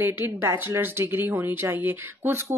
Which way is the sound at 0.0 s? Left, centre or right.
Right.